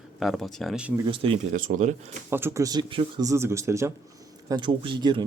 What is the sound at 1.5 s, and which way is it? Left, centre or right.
Speech, right.